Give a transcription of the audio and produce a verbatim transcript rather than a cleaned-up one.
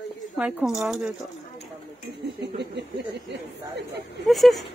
ꯃꯥꯏ ꯈꯣꯡꯒ꯭ꯔꯥꯎꯗꯨ꯫